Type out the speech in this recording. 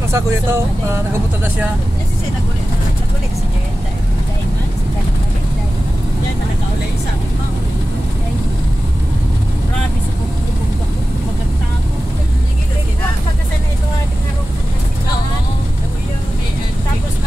Sa kuya ito, nagabutan na siya. Kasi siya naguli si Jen. Daiman, si Kalibalik, Daiman. Yan, nakaulay sabi mo. Grabe sa pagpupugba ko, magantako. Pagkasa na ito, ating harong sa Oo. Tapos.